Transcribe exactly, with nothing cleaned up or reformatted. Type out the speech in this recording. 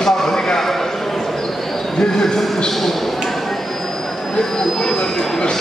भनेका जे जे छन् त्यसको एक।